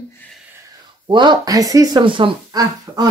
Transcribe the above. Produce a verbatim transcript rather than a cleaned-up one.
Well, I see some, some up.